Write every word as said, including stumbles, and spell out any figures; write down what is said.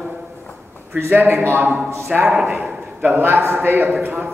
Presenting on Saturday, the last day of the conference.